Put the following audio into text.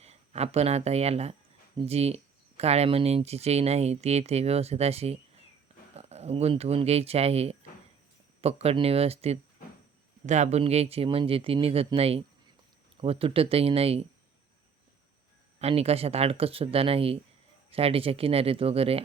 आपण आता याला जी काळ्या मण्यांची चेन आहे ती येथे व्यवस्थित अशी गुंतवून घ्यायची आहे. पकडणे व्यवस्थित दाबून घ्यायची, म्हणजे ती निघत नाही व तुटतही नाही आणि कशात अडकतसुद्धा नाही साडीच्या किनारीत वगैरे.